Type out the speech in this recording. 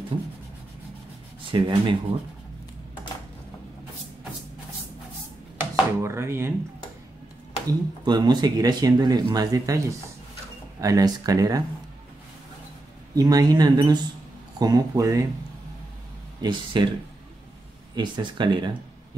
Se vea mejor, se borra bien y podemos seguir haciéndole más detalles a la escalera, imaginándonos cómo puede ser esta escalera.